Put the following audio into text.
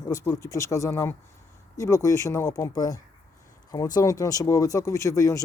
Rozpórki przeszkadza nam i blokuje się nam o pompę hamulcową, którą trzeba byłoby całkowicie wyjąć,